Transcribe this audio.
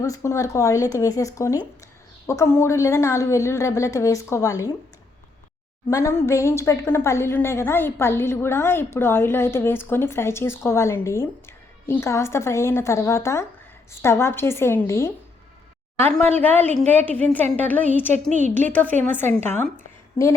Spoon వరకు oil అయితే వేసేసుకొని ఒక 3 లేదా 4 వెల్లుల్లి రెబ్బలు అయితే వేసుకోవాలి. మనం వేయించి పెట్టుకున్న పల్లీలు ఉన్నాయి కదా, ఈ పల్లీలు కూడా ఇప్పుడు ఆయిల్లో అయితే వేసుకొని ఫ్రై చేసుకోవాలండి. ఇంకాస్త ఫ్రై అయిన తర్వాత స్టవ్ ఆఫ్ చేసేయండి. నార్మల్గా లింగయ్య టిఫిన్ సెంటర్లో ఈ చట్నీ ఇడ్లీతో ఫేమస్ అంట. నేను.